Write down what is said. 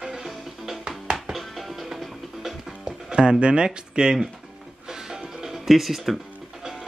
And the next game, this is the